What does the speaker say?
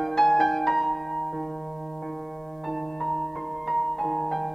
(no speech)